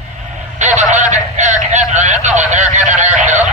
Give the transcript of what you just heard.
Hey, my friend Eric Edren with Eric Edren Air Shows.